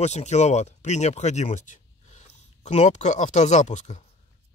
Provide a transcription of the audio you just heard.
8 киловатт при необходимости. Кнопка автозапуска.